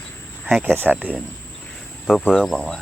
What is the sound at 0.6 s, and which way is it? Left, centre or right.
Speech, right.